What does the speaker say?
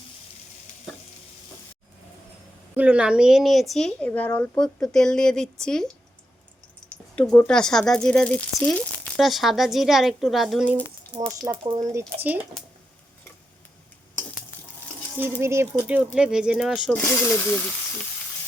এগুলো নামিয়ে নিয়েছি। এবার অল্প একটু তেল দিয়ে দিচ্ছি, একটু গোটা সাদা জিরা দিচ্ছি, গোটা সাদা জিরা আর একটু রাঁধুনি মশলা ফোড়ন দিচ্ছি। চিড় বেরিয়ে ফুটে উঠলে ভেজে নেওয়া সবজিগুলো দিয়ে দিচ্ছি।